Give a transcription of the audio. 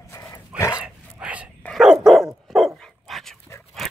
Where is it? Where is it? Watch him.